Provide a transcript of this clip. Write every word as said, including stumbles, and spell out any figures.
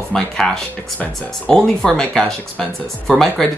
My cash expenses. Only for my cash expenses. For my credit